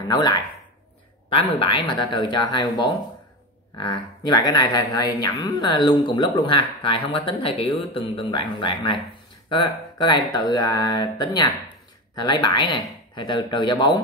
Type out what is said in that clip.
Nối lại 87 mà ta trừ cho 24. Như vậy cái này thầy nhẩm luôn cùng lúc luôn ha, thầy không có tính theo kiểu từng đoạn này. Các em tự tính nha. Thầy lấy 7 này, thầy trừ cho 4.